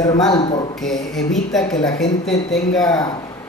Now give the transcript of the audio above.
Mal porque evita que la gente tenga